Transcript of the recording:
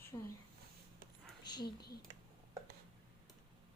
Şöyle. Bir şey değil.